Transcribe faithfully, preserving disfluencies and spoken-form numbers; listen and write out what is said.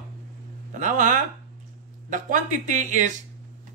Tanawa ha? The quantity is.